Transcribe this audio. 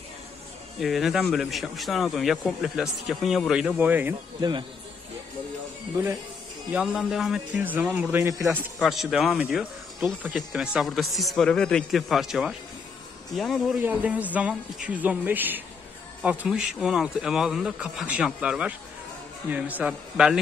Neden böyle bir şey yapmışlar anlamadım. Ya komple plastik yapın ya burayı da boyayın. Değil mi? Böyle yandan devam ettiğiniz zaman burada yine plastik parça devam ediyor. Dolu pakette mesela burada sis farı ve renkli bir parça var. Yana doğru geldiğimiz zaman 215 60 16 ebatında kapak jantlar var. Mesela Berlin.